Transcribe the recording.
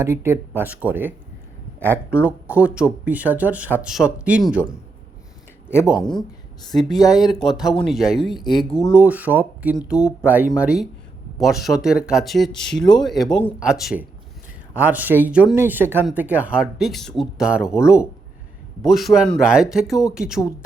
TET পাশ করে 1,24,703 জন এবং সিবিআইয়ের কথা অনুযায়ী এগুলো সব কিন্তু প্রাইমারি পর্ষদের কাছে ছিল এবং আছে, আর সেই জন্যেই সেখান থেকে হার্ড ডিস্ক উদ্ধার হলো। বসু অ্যান্ড রায় থেকেও কিছু।